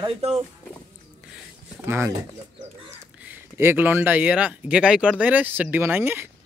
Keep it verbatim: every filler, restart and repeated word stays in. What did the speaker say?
तो ना जी। एक लौंडा ये रहा, ये काई कर दे रे, सड्डी बनाएंगे।